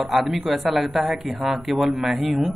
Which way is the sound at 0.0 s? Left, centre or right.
Centre.